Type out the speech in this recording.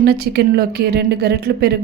చికెన్లోకి 2 గరిటెలు పెరుగు.